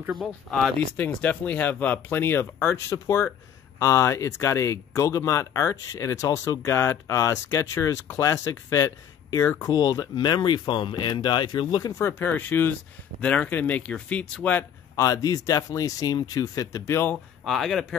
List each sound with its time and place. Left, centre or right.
0.1 s speech: centre
0.9 s speech: left
9.6 s speech: left
12.0 s speech: left
14.6 s speech: left
17.5 s speech: centre